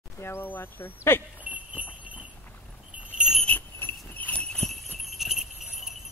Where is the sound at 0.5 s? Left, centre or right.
Left.